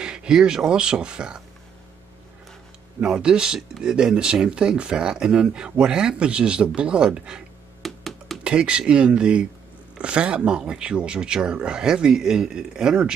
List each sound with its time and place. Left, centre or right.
0.0 s speech: centre
3.0 s speech: centre
7.8 s music: centre
8.5 s speech: centre